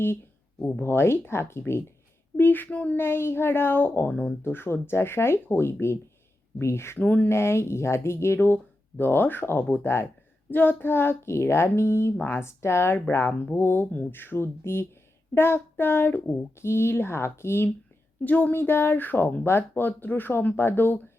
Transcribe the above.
উভয়ই থাকিবেন। বিষ্ণুর ন্যায় ইহারাও অনন্ত শয্যাশায়ী হইবেন। বিষ্ণুর ন্যায় ইহাদিগেরও 10 অবতার, যথা কেরানি, মাস্টার, ব্রাহ্ম, মুৎসুদ্দি, ডাক্তার, উকিল, হাকিম, জমিদার, সংবাদপত্র সম্পাদক।